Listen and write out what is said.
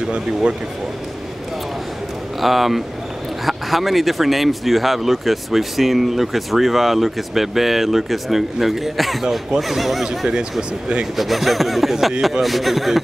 You're going to be working for? How many different names do you have, Lucas? We've seen Lucas Riva, Lucas Bebe, Lucas Não, quantos nomes diferentes você tem? Que tá bom, já viu Lucas Riva, Lucas.